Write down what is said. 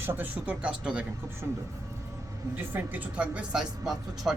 সাথে সুতোর কাজটাও দেখেন খুব সুন্দর, ডিফারেন্ট কিছু থাকবে। সাইজ মাত্র 6।